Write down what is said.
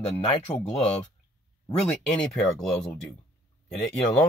The nitrile gloves, really any pair of gloves will do. And it, you know, as long